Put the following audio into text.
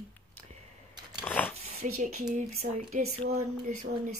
Fidget cubes, so this one, this one, this.